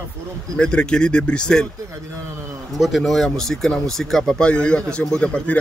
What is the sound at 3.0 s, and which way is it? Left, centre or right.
Speech, centre.